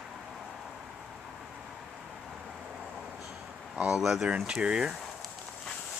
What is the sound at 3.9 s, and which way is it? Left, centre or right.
Speech, centre.